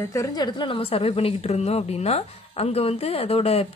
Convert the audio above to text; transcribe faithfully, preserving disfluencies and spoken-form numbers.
தெரிஞ்ச இடத்துல நம்ம சர்வே பண்ணிக்கிட்டு இருந்தோம் அப்படின்னா அங்கே வந்து அதோட.